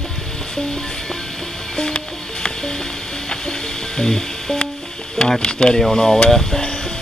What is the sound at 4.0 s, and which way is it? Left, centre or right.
Music, left.